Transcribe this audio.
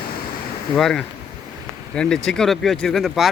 பாருங்க, 2 சிக்கன் ரொப்பி வச்சுருக்கோம். இந்த.